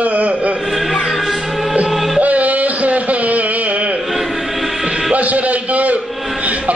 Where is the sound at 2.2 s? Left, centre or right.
Right.